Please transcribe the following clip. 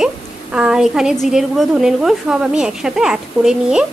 আর এখানে জিরের গুঁড়ো, ধনের গুঁড়ো সব আমি একসাথে অ্যাড করে নিয়ে।